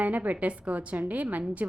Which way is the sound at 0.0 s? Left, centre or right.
Right.